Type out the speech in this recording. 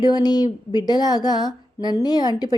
అని బిడ్డలాగా నన్నే అంటి.